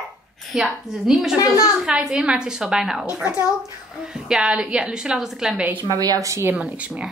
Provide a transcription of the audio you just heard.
Ja, er zit niet meer zoveel viezigheid in, maar het is al bijna over. Ik had ook. Ja, Lucilla had het een klein beetje, maar bij jou zie je helemaal niks meer.